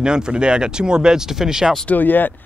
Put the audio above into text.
Done for today. I got two more beds to finish out still yet.